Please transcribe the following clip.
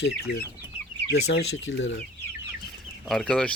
Şekli, desen şekilleri. Arkadaşlar.